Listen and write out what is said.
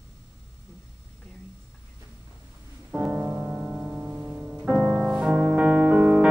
My bearings. Okay.